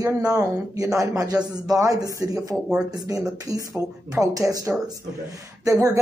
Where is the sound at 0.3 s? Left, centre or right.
Right.